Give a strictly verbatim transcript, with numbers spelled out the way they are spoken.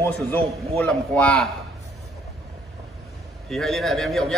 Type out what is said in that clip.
Mua sử dụng, mua làm quà thì hãy liên hệ với em Hiệu nhé.